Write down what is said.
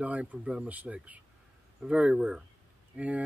Dying from venomous snakes. Very rare. And